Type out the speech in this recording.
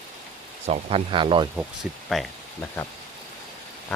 2568 นะครับ